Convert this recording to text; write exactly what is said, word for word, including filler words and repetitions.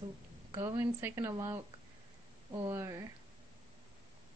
Going, taking a walk, or